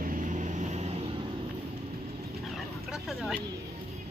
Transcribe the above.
वाकडा.